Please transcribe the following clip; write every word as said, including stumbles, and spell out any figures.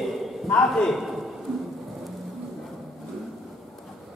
A T.